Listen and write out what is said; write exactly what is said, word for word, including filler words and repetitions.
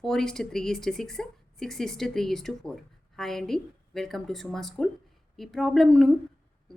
Four is to three is to six, six is to three is to four. Hi అండి, welcome to Suma school. ఈ ప్రాబ్లమ్ను.